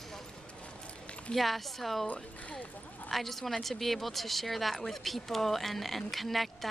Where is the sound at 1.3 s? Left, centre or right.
Centre.